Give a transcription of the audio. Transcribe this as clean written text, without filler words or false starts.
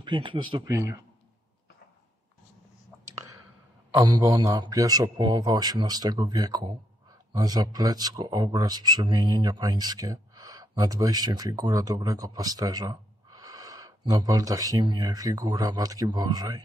Piękne zdobienia. Ambona, pierwsza połowa XVIII wieku. Na zaplecku obraz Przemienienia Pańskie, nad wejściem figura Dobrego Pasterza, na baldachimie figura Matki Bożej.